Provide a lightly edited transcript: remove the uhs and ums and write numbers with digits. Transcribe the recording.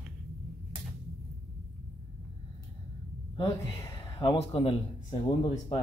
Ok, vamos con el segundo disparo.